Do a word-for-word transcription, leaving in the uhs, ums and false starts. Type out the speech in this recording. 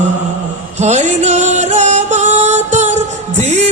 হয় না রমাতার।